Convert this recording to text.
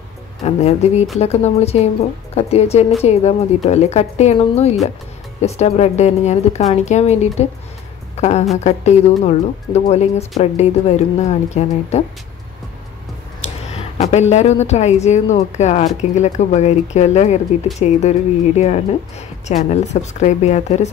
അന്നേരത്തെ വീട്ടിലൊക്കെ നമ്മൾ ചെയ്യുമ്പോൾ കത്തി വെച്ച് തന്നെ ചെയ്താൽ മതി കേട്ടോ, അല്ലെങ്കിൽ കട്ട് ചെയ്യണമെന്നില്ല. ജസ്റ്റ് ആ ബ്രെഡ് തന്നെ ഞാനിത് കാണിക്കാൻ വേണ്ടിയിട്ട് കട്ട് ചെയ്തു എന്നുള്ളൂ. ഇതുപോലെ ഇങ്ങനെ സ്പ്രെഡ് ചെയ്ത് വരും എന്ന് കാണിക്കാനായിട്ട്. അപ്പോൾ എല്ലാവരും ഒന്ന് ട്രൈ ചെയ്ത് നോക്കുക, ആർക്കെങ്കിലുമൊക്കെ ഉപകരിക്കുമല്ലോ കരുതിയിട്ട് ചെയ്തൊരു വീഡിയോ ആണ്. ചാനൽ സബ്സ്ക്രൈബ് ചെയ്യാത്തവർ